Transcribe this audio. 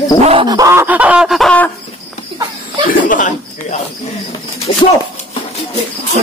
Let's go.